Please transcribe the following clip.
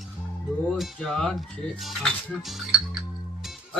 2, 4, 6, 8।